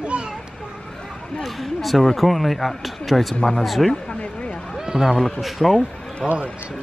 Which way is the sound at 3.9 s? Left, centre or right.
Left.